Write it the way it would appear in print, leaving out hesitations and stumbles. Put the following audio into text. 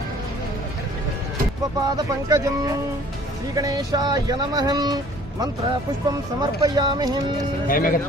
ಪಾದ ಪಂಕಜಂ ಶ್ರೀ ಗಣೇಶಾಯ ನಮಃ. ಮಂತ್ರ ಪುಷ್ಪಂ ಸಮರ್ಪಯಾಮಿ.